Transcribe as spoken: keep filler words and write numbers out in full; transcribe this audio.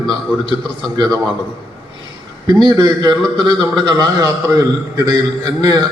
ഒരു ചിത്രസങ്കേതമാണത്. പിന്നീട് കേരളത്തിലെ നമ്മുടെ കലായാത്രയിൽ ഇടയിൽ എന്നെ.